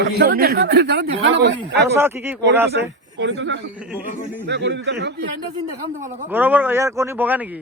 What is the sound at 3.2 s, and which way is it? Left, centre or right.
Speech, right.